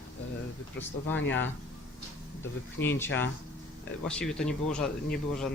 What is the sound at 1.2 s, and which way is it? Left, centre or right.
Speech, left.